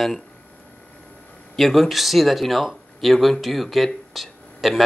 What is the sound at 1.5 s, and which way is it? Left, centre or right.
Speech, centre.